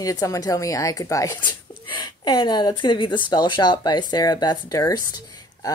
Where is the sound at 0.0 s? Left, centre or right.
Centre.